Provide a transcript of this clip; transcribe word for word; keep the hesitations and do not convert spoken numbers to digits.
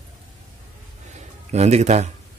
Nanti kita.